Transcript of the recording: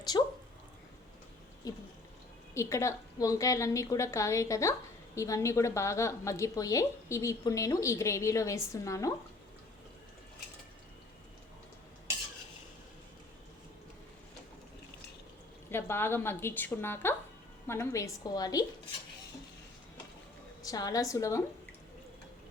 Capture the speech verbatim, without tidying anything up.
ఇక్కడ వంకాయలన్నీ కూడా కాగాయి కదా, ఇవన్నీ కూడా బాగా మగ్గిపోయాయి. ఇవి ఇప్పుడు నేను ఈ గ్రేవీలో వేస్తున్నాను. ఇలా బాగా మగ్గించుకున్నాక మనం వేసుకోవాలి. చాలా సులభం.